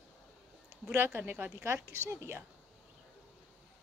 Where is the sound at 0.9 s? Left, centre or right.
Right.